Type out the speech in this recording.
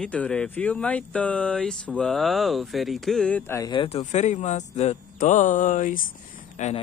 To review my toys. Wow, very good. I have to very much the toys. And